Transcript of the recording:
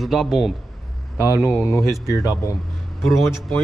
Da bomba, tá? No respiro da bomba, por onde põe.